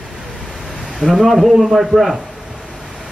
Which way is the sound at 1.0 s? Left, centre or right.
Centre.